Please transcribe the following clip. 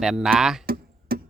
แน่นหนา